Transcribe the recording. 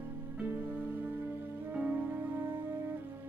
(no speech)